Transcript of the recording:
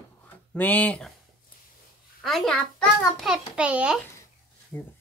네. 아니, 아빠가 페페에.